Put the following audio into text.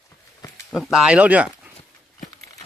มันตายแล้วเนี่ย